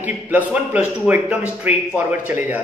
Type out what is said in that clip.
कि +1 +2 वो एकदम स्ट्रेट फॉरवर्ड चले जा।